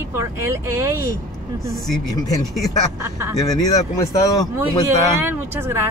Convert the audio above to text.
Por LA. Sí, bienvenida. Bienvenida, ¿cómo ha estado? Muy ¿Cómo está? bien, Muchas gracias.